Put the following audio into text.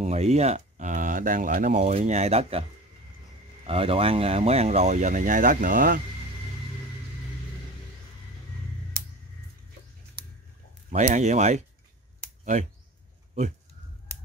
Mỹ á, đang lại nó mồi nhai đất à. Đồ ăn mới ăn rồi, giờ này nhai đất nữa. Mày ăn gì vậy mày? Ê. Ê.